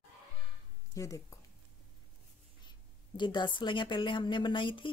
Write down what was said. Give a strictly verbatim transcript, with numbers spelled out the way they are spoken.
ये देखो, ये दस सिलाइयाँ पहले हमने बनाई थी।